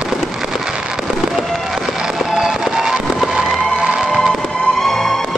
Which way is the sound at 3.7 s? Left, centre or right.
Right.